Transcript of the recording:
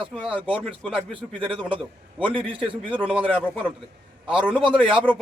Government స్కూల్లో admission fee అనేది ఉండదు. Only registration fee 250 రూపాయలు ఉంటుంది. ఆ 250 రూపాయలు.